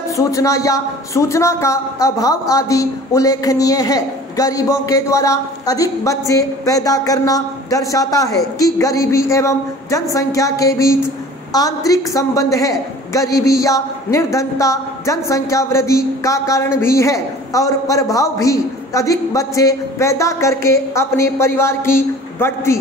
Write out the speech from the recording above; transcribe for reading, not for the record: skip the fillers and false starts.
सूचना या सूचना का अभाव आदि उल्लेखनीय है। गरीबों के द्वारा अधिक बच्चे पैदा करना दर्शाता है कि गरीबी एवं जनसंख्या के बीच आंतरिक संबंध है। गरीबी या निर्धनता जनसंख्या वृद्धि का कारण भी है और प्रभाव भी। अधिक बच्चे पैदा करके अपने परिवार की बढ़ती।